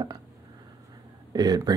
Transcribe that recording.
It brings